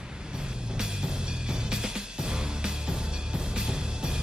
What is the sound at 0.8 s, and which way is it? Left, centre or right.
Music, right.